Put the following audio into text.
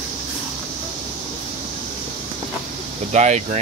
The diagram.